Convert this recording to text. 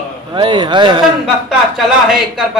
हाय हाय। जश्न बजता चला है।